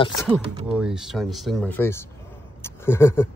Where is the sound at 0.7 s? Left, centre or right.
Centre.